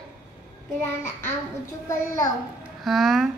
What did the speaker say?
પેલા આમ ઊંચું કરી લઉં. હા.